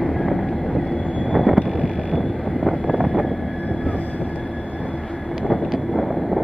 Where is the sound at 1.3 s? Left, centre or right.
Centre.